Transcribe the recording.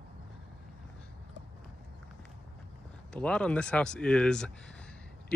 The lot on this house is